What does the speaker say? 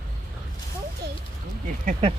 Cuốn gì? Cuốn gì?